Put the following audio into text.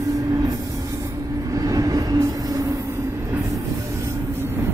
(no speech)